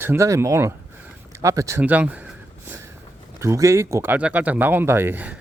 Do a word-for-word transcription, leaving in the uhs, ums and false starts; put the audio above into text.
천장에 뭐 오늘 앞에 천장 두 개 있고 깔짝깔짝 나온다. 이.